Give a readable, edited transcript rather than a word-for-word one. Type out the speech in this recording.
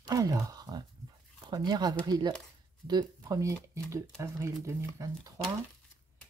Alors, 1er avril, 2, 1er et 2 avril 2023.